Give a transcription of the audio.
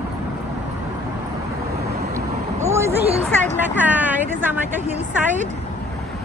ওই যে hill side লেখা, এটা Jamaica hill side.